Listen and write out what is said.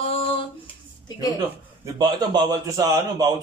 Sige. Ito, diba ito, bawal to sa ano, bawal.